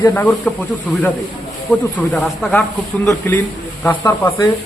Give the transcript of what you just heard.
যে নাগরিককে প্রচুর সুবিধা দেয়, প্রচুর সুবিধা। রাস্তাঘাট খুব সুন্দর ক্লিন, রাস্তার পাশে।